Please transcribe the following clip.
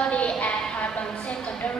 Study at Hòa Bình Secondary.